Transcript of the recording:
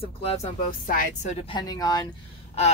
Of gloves on both sides, so depending on